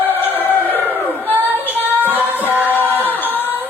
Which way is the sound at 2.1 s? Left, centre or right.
Right.